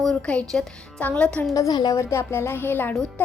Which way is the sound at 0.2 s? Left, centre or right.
Centre.